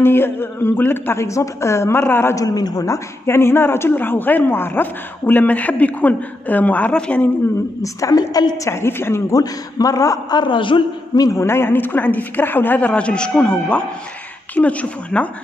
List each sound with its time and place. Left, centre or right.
0.0 s speech: left
1.2 s a woman's voice: left
2.3 s a woman's voice: left
3.3 s a man's voice: left; by 7.2 s centre
7.8 s a woman's voice: left
8.6 s a woman's voice: left
9.3 s a man's voice: left
11.3 s a man's voice: left